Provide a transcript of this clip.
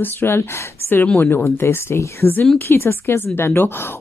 Ancestral ceremony on Thursday. Zimkhitha scares Ntando.